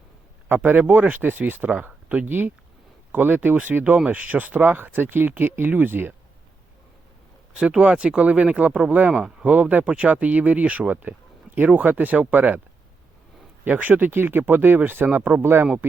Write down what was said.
А перебореш ти свій страх тоді, коли ти усвідомиш, що страх – це тільки ілюзія. В ситуації, коли виникла проблема, головне почати її вирішувати і рухатися вперед. Якщо ти тільки подивишся на проблему.